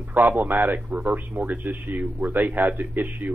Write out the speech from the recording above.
Problematic reverse mortgage issue where they had to issue